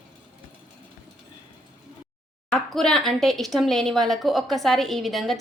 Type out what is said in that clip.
ఆకుకూర అంటే ఇష్టం లేని వాళ్ళకు ఒక్కసారి ఈ విధంగా.